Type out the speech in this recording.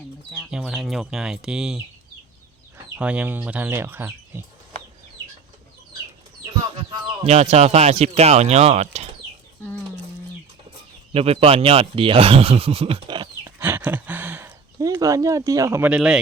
ยังบ่ทันยกง่ายติ เพราะยังบ่ทันแล้วคัก ยอดช่อฟ้า 19 ยอด ดูไปป้อนยอดเดียว ป้อนยอดเดียว เขาบ่ได้แลก